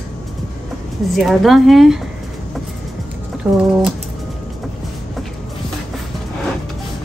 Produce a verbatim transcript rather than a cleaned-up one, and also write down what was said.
ज़्यादा हैं तो।